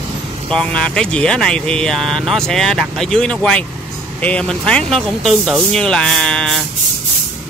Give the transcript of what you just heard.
Còn cái dĩa này thì nó sẽ đặt ở dưới nó quay. Thì mình phát nó cũng tương tự như là.